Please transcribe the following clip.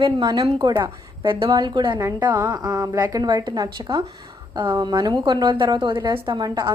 Even మనం కూడా, పెద్దవాళ్ళు కూడా నంట black and white నచ్చక మనము కొన్ని రోజుల తర్వాత వదిలేస్తామంట.